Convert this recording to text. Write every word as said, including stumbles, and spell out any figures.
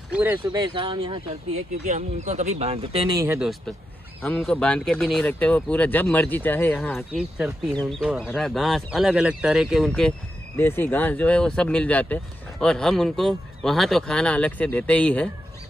पूरे सुबह शाम यहाँ चलती है, क्योंकि हम उनको कभी बांधते नहीं है दोस्तों, हम उनको बांध के भी नहीं रखते। वो पूरा जब मर्जी चाहे यहाँ आके चरती है। उनको हरा घास, अलग अलग तरह के उनके देसी घास जो है वो सब मिल जाते हैं। और हम उनको वहाँ तो खाना अलग से देते ही है।